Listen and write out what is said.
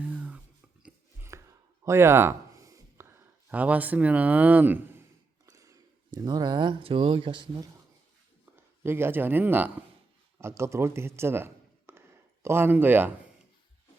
호야, 다 봤으면은 이제 놀아. 저기 가서 놀아. 여기 아직 안 했나? 아까 들어올 때 했잖아. 또 하는 거야.